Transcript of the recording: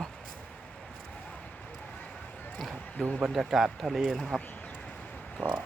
นะครับดูบรรยากาศทะเลนะครับ ก็